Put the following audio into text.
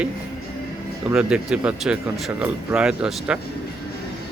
তোমরা দেখতে পাচ্ছ এখন সকাল প্রায় 10টা।